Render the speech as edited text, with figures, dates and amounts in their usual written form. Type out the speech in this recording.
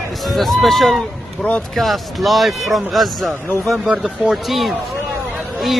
This is a special broadcast live from Gaza, November the 14th.